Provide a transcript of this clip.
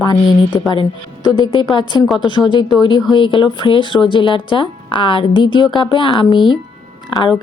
বানিয়ে নিতে পারেন। তো দেখতেই পাচ্ছেন কত সহজেই তৈরি হয়ে গেল ফ্রেশ রোজেলার চা। আর দ্বিতীয় কাপে আমি আরও